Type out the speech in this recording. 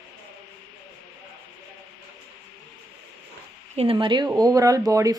இந்த மாதிரி ஓவரால் பாடி.